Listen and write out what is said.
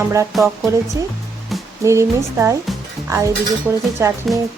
আমরা টক করেছি নিরামিষ তাই। আর এদিকে করেছি চাটনি।